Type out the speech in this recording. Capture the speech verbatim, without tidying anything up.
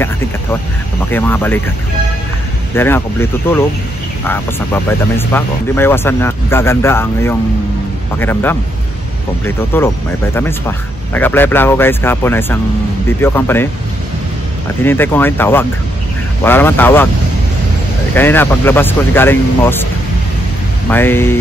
Ang ating katawan. Lumaki ang mga balikat ko. Dahil nga, kumpleto tulog, tapos nagbabitamins pa ako. Hindi maiwasan na gaganda ang iyong pakiramdam. Kompleto tulog, may vitamins pa. Nag-apply pala ako guys kahapon na isang B P O company. At hinintay ko ngayon tawag. Wala naman tawag. Eh, kanina paglabas ko galing mosque, may